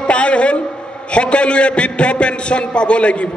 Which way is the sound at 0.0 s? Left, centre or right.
Left.